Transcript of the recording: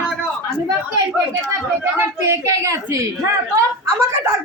আমি ভাবছি এই পেঁপেটা পেকে গেছে। হ্যাঁ, তো আমাকে ডাক।